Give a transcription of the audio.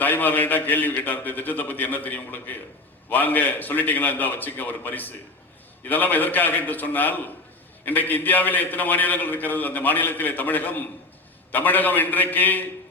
தாய்மார்களிடம் கேள்வி கேட்டார், இந்த திட்டத்தை பத்தி என்ன தெரியும் உங்களுக்கு? வாங்க சொல்லிட்டீங்கன்னா இருந்தா வச்சுக்க ஒரு பரிசு. இதெல்லாம் எதற்காக என்று சொன்னால், இன்றைக்கு இந்தியாவிலே எத்தனை மாநிலங்கள் இருக்கிறது? அந்த மாநிலத்திலே தமிழகம் இன்றைக்கு